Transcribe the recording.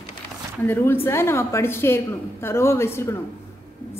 அந்த ரூல்ஸை நம்ம படிச்சுட்டே இருக்கணும், தரோவாக வச்சுருக்கணும்.